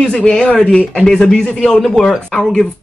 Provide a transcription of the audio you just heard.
Music, we ain't heard it, and there's a music video in the works. I don't give a